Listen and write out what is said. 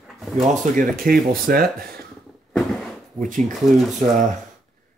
You also get a cable set, which includes